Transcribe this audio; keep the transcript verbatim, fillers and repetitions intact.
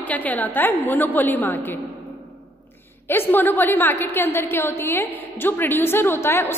क्या कहलाता है? Monopoly market. इस मोनोपोली मार्केट के अंदर क्या होती है, जो प्रोड्यूसर होता है।